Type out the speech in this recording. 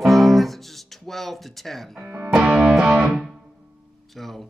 That's just 12 to 10. So.